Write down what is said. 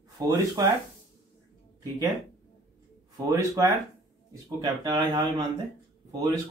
4 square, ठीक है, 4 square, इसको कैपिटल आर यहाँ भी मानते हैं, 4।